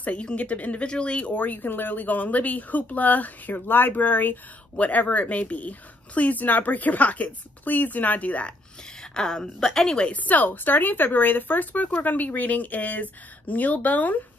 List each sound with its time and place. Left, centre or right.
0.0 s speech: left
9.1 s a woman's voice: centre
10.1 s speech: left